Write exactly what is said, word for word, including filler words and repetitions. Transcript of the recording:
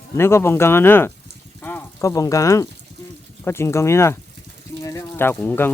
Nếu có bằng căng nữa, có bằng căng, có chính căng như là, chào cũng căng.